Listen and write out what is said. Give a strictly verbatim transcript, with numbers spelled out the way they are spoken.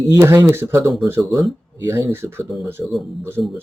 이 하이닉스 파동 분석은 이 하이닉스 파동 분석은 무슨 분석?